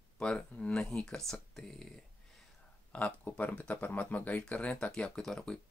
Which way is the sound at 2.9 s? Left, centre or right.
Left.